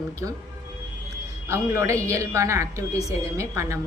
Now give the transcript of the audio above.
ஆரம்பிக்கும். அவங்களோட இயல்பான ஆக்டிவிட்டீஸ் எதுவுமே பண்ண.